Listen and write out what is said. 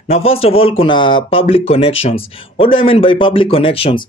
Now, first of all, kuna public connections. What do I mean by public connections?